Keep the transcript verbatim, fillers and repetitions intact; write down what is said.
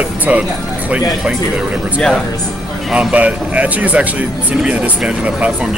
To clank, clank with it or whatever it's Yeah. called. Um, but Etchy's actually seem to be in a disadvantage on that platform.